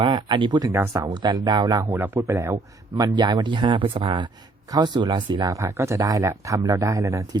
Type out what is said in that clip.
ว่าอันนี้พูดถึงดาวเสาร์แต่ดาวราหูเราพูดไปแล้ว มันย้ายวันที่ 5 พฤษภาเข้าสู่ราศีลาภะก็จะได้แล้วทำแล้วได้แล้วนะที